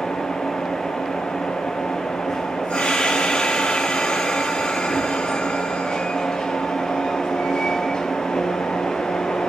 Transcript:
(no speech)